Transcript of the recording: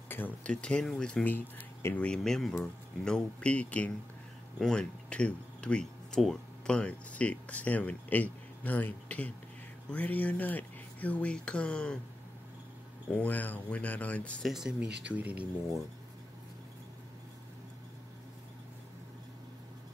Count to 10 with me and remember, no peeking. 1, 2, 3, 4, 5, 6, 7, 8, 9, 10. Ready or not, here we come. Wow, we're not on Sesame Street anymore.